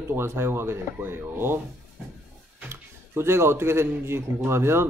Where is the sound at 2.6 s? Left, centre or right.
Right.